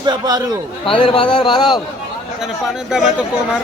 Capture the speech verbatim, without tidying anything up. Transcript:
ব্যাপারও। পানের বাজার বাড়াও। কেন পানের দাম এত কম? আর।